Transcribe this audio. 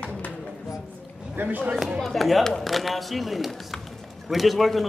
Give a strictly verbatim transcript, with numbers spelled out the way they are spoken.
Demonstration. Yep, and now she leaves. We're just working on.